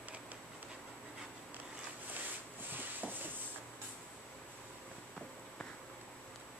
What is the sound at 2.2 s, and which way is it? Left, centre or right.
Rub, right.